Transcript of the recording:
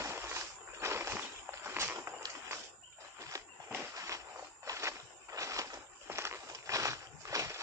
(no speech)